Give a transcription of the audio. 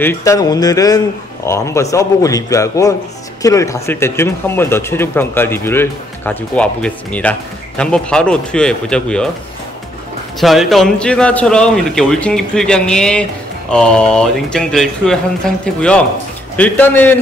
일단 오늘은 한번 써보고 리뷰하고 스킬을 다 쓸 때쯤 한 번 더 최종평가 리뷰를 가지고 와보겠습니다. 자, 한번 바로 투여해 보자고요. 자, 일단 언제나처럼 이렇게 올챙이 풀장에 냉장들을 투여한 상태고요. 일단은